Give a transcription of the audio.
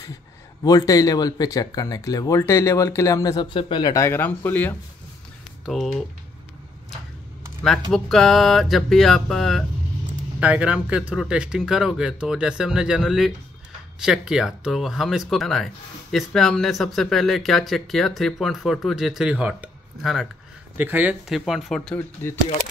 Voltage level पे check करने के लिए। वोल्टेज लेवल के लिए हमने सबसे पहले डायग्राम को लिया। तो मैकबुक का जब भी आप डायग्राम के थ्रू टेस्टिंग करोगे तो जैसे हमने जनरली चेक किया तो हम इसको करना है। इसमें हमने सबसे पहले क्या चेक किया, 3.42 G3 hot, है ना, दिखाइए 3.42 G3 hot.